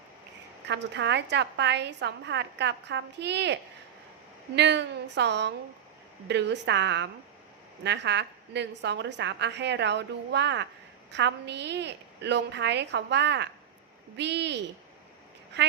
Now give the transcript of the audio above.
คำสุดท้ายจะไปสัมผัสกับคำที่ 1 2 หรือ 3 นะคะ 1 2 หรือ 3อ่ะให้เราดูว่าคำนี้ลงท้ายด้วยคำว่า v ให้